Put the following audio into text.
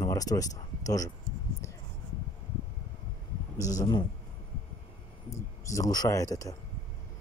Расстройства тоже, ну, заглушает это.